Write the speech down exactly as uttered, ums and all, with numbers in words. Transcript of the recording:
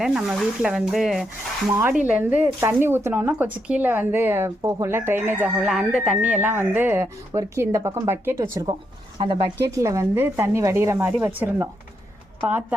நம்ம வீட்டில் வந்து மாடியிலேருந்து தண்ணி ஊற்றினோன்னா கொஞ்சம் கீழே வந்து போகும்ல, ட்ரைனேஜ் ஆகும்ல, அந்த தண்ணியெல்லாம் வந்து ஒரு கீ இந்த பக்கம் பக்கெட் வச்சுருக்கோம். அந்த பக்கெட்டில் வந்து தண்ணி வடிகிற மாதிரி வச்சுருந்தோம். பார்த்தா.